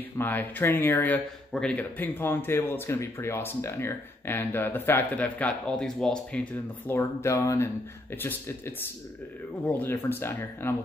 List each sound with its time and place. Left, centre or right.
0.2 s speech: left
1.5 s speech: centre
5.8 s speech: centre
6.3 s speech: left
7.0 s speech: left